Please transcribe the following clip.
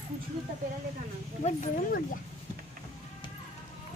कुछ भी तपेरा लेकर ना। बहुत गर्म हो गया।